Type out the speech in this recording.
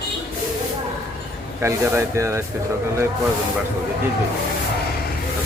কালকে রাইতে আর আজকে সকালে কয়জন বাড়ছে? কি?